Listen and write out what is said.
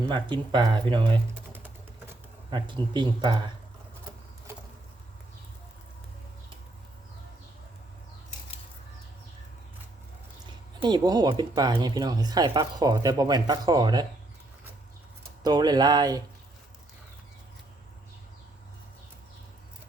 มักกินปลาพี่น้องเอ้ย มักกินปิ้งปลา อันนี้บ่ฮู้ว่าเป็นปลาหยังพี่น้อง คล้ายๆ ปลาข่อ แต่บ่แม่นปลาข่อเด้ โตลายๆ